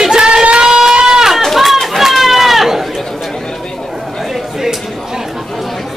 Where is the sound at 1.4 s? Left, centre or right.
Centre.